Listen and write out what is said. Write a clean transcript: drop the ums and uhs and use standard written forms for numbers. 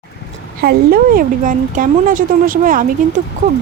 Hello everyone, কেমন আছো তোমরা সবাই? আমি কিন্তু খুব